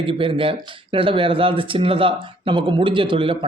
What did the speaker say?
போயிருங்க. இல்லாட்டா வேறு ஏதாவது சின்னதாக நமக்கு முடிஞ்ச தொழிலை.